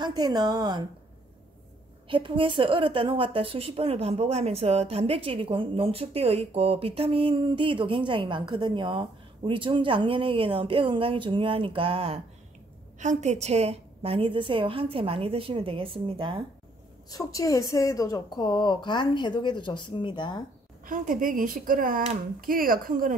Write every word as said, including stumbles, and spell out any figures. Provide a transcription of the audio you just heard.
황태는 해풍에서 얼었다 녹았다 수십 번을 반복하면서 단백질이 농축되어 있고 비타민 D도 굉장히 많거든요. 우리 중장년에게는 뼈 건강이 중요하니까 황태채 많이 드세요. 황태 많이 드시면 되겠습니다. 숙취 해소에도 좋고 간 해독에도 좋습니다. 황태 백이십 그램, 길이가 큰 거는